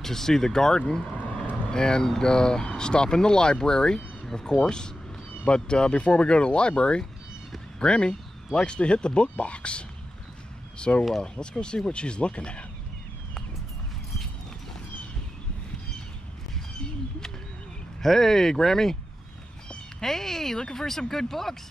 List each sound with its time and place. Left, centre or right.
0.0 s speech: centre
1.1 s vehicle: left
1.7 s speech: centre
18.0 s speech: centre
20.0 s speech: centre